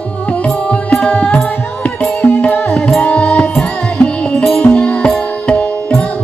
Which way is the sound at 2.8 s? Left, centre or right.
Centre.